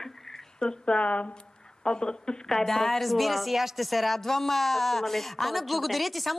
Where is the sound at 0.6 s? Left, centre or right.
Left.